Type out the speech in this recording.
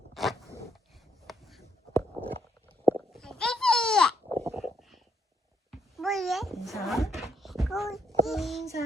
뭐예? 인사. 인사.